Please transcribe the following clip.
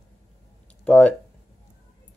Bye.